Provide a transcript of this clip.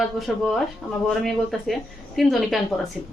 5 বছর বয়স, আমার বড় মেয়ে বলতেছে তিনজনই প্যান্ট পরা ছিল।